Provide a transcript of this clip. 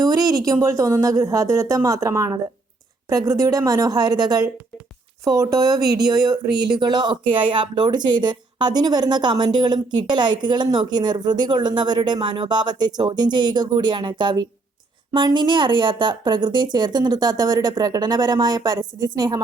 ദൂരെ ഇരിക്കുമ്പോൾ തോന്നുന്ന ഗൃഹാതുരത്വം മാത്രമാണത്. പ്രകൃതിയുടെ മനോഹാരിതകൾ ഫോട്ടോയോ വീഡിയോയോ റീലുകളോ ഒക്കെയായി അപ്ലോഡ് ചെയ്ത് അതിനു വരുന്ന കമന്റുകളും കിട്ടിയ ലൈക്കുകളും നോക്കി നിർവൃതി കൊള്ളുന്നവരുടെ മനോഭാവത്തെ ചോദ്യം ചെയ്യുക കൂടിയാണ് കവി. മണ്ണിനെ അറിയാത്ത, പ്രകൃതിയെ ചേർത്ത് നിർത്താത്തവരുടെ പ്രകടനപരമായ പരിസ്ഥിതി സ്നേഹം.